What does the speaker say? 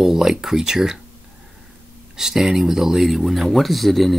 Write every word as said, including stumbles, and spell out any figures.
Like creature standing with a lady. Well, now what is it in